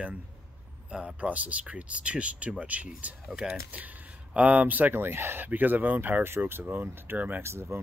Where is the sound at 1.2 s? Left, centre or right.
Right.